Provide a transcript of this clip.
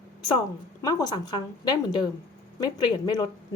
ส่องมากกว่า 3 ครั้งได้เหมือนเดิม ไม่เปลี่ยนไม่ลด